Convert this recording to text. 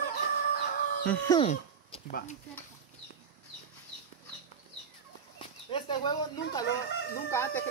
Va. Este juego nunca antes.